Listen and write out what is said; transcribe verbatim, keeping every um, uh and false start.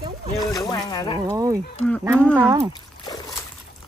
Như đủ ăn rồi đó. Ôi, năm con.